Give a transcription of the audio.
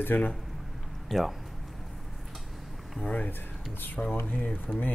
Tuna? Yeah. All right, let's try one here for me.